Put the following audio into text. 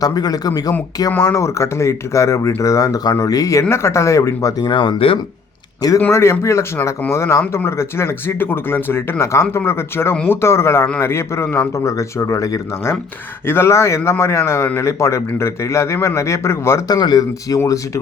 தம்பிகளுக்கு மிக முக்கியமான ஒரு கட்டளை இட்டிருக்காரு அப்படின்றது தான் இந்த காணொலி. என்ன கட்டளை அப்படின்னு பார்த்தீங்கன்னா வந்து, இதுக்கு முன்னாடி எம்பி எலெக்ஷன் நடக்கும்போது நாம் தமிழர் கட்சியில் எனக்கு சீட்டு கொடுக்கலன்னு சொல்லிட்டு நான் நாம் தமிழர் கட்சியோட மூத்தவர்களான நிறைய பேர் வந்து நாம் தமிழர் கட்சியோடு விலகியிருந்தாங்க. இதெல்லாம் எந்த மாதிரியான நிலைப்பாடு அப்படின்றது தெரியல. அதே மாதிரி நிறைய பேருக்கு வருத்தங்கள் இருந்துச்சு, இவங்களுக்கு சீட்டு.